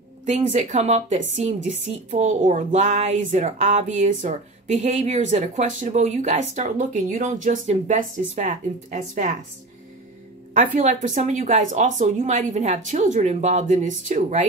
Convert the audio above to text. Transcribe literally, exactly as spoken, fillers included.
Things that come up that seem deceitful or lies that are obvious or behaviors that are questionable, you guys start looking. You don't just invest as fast. As fast. I feel like for some of you guys also, you might even have children involved in this too, right?